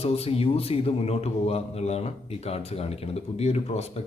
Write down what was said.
Source use ചെയ്ത് മുന്നോട്ട് പോവുക എന്നുള്ളതാണ് ഈ കാർഡ്സ് കാണിക്കുന്നത്. പുതിയൊരു പ്രോസ്പെക്ട്.